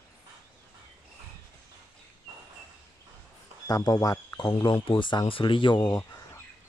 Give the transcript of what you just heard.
ตามประวัติของหลวงปู่สังสุริโย